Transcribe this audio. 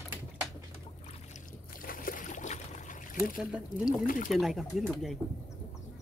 Dính trên đây con, dính cọng dây.